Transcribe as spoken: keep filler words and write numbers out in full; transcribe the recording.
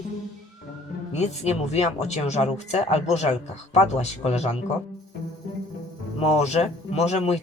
Nic nie mówiłam o ciężarówce albo żelkach. Padłaś, koleżanko. Może, może mój.